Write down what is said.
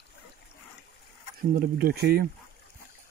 Şunları bir dökeyim.